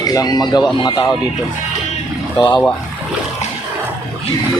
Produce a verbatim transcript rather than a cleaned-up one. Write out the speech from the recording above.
Walang magawa mga tao dito. Kawawa.